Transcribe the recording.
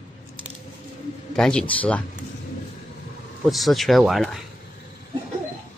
赶紧吃啊！不吃全完了。